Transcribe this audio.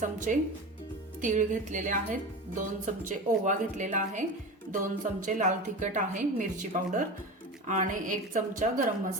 चमचे तीळ घेतलेले आहेत, 2 चमचे ओवा घेतलेला आहे, 2 चमचे लाल तिखट आहे, मिरची पावडर आणि 1 चमचा गरम मसाला.